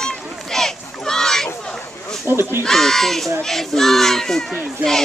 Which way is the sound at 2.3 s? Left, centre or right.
Right.